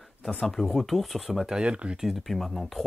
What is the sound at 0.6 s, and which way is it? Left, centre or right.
Speech, centre.